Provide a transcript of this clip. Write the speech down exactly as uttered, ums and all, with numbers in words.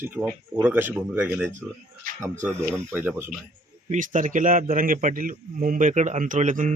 किंवा पूरक अशी भूमिका घेण्याचं आमचं धोरण पहिल्यापासून आहे. वीस तारखेला जरांगे पाटील मुंबईकडे अंतरवालीतून.